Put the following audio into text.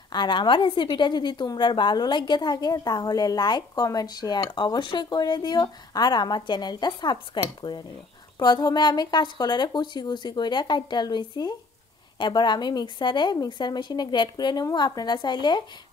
আর আমার রেসিপিটা যদি তোমরা ভালো লাগে থাকে তাহলে like, comment, share অবশ্যই করে দিও, আর আমার চ্যানেলটা সাবস্ক্রাইব করে নিও। প্রথমে আমি কাঁচকলারে কুচি কুচি করে কাটটা লইছি। এবার আমি মিক্সার মেশিনে গ্রেট করে নেবো। আপনারা চাইলে